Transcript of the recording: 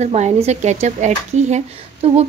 Mayonnaise और ketchup add की है तो वो।